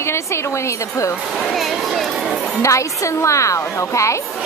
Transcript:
You going to say to Winnie the Pooh? Nice and loud, okay?